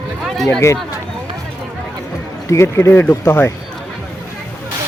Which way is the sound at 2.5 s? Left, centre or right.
Left.